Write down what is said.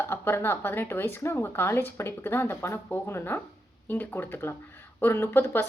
அப்புறம் தான் 18 வயசுக்குன்னா உங்கள் காலேஜ் படிப்புக்கு தான் அந்த பணம் போகணுன்னா இங்கே கொடுத்துக்கலாம். ஒரு 30%